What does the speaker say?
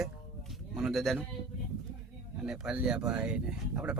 મનુ દાદાનું અને ફાલિયાભાઈ ને આપણે.